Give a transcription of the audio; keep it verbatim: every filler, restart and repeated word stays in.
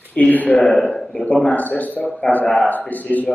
If uh, the common ancestor has a speciation.